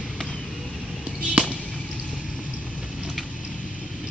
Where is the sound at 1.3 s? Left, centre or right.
Right.